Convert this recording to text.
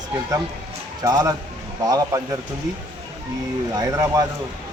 తీసుకెళ్తాం. చాలా బాగా పనిజరుగుతుంది. ఈ హైదరాబాదు.